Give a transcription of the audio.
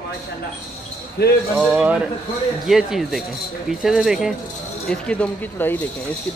और ये चीज़ देखें, पीछे से देखें, इसकी दुम की चौड़ाई देखें, इसकी।